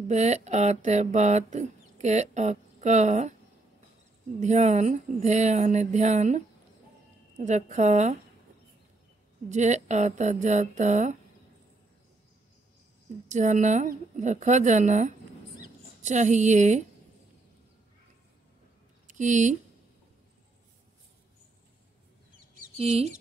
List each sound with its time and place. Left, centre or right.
0.1 s speech: right
4.4 s speech: right
9.5 s speech: right
13.3 s speech: right
19.0 s speech: right
22.5 s chicken: right